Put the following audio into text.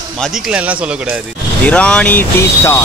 மதிக்கலாம் எல்லாம் சொல்லக்கூடாது. Irani tea stall.